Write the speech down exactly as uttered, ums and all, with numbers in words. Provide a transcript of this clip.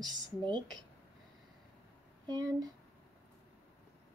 Snake hand.